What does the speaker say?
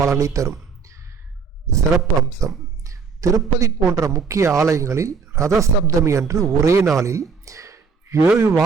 பலனை தரும். சிறப்பு அம்சம்: திருப்பதி போன்ற முக்கிய ஆலயங்களில் ரதசப்தமி அன்று ஒரே நாளில் 7